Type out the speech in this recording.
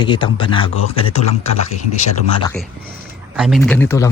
Nakikitang banago, ganito lang kalaki, hindi siya lumalaki. I mean, ganito lang.